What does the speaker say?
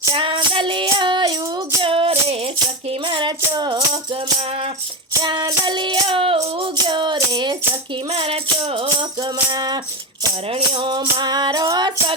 ચાંદલિયો ઉગ્યો રે સખી મારા ચોકમાં, ચાંદલિયો ઉગ્યો રે સખી મારા ચોકમાં. પરણ્યો મારો.